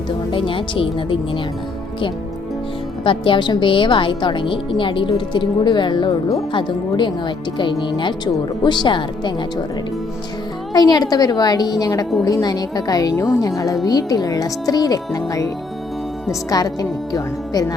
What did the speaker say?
അതുകൊണ്ട് ഞാൻ ചെയ്യുന്നത് ഇങ്ങനെയാണ്. ഓക്കെ, അപ്പോൾ അത്യാവശ്യം വേവായി തുടങ്ങി. ഇനി അടിയിൽ ഒരു തിരും കൂടി വെള്ളമുള്ളൂ, അതും കൂടി അങ്ങ് വറ്റിക്കഴിഞ്ഞ് കഴിഞ്ഞാൽ ചോറ് ഉഷാർ, തേങ്ങാച്ചോറ് റെഡി. ഇനി അടുത്ത പരിപാടി, ഞങ്ങളുടെ കുളി നനയൊക്കെ കഴിഞ്ഞു. ഞങ്ങൾ വീട്ടിലുള്ള സ്ത്രീരത്നങ്ങൾ നിസ്കാരത്തിന് നിൽക്കുവാണ്. പെരുന്നാൾ.